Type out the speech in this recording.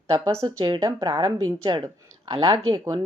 తపస్సు చేయటం ప్రారంభించాడు. అలాగే కొన్ని.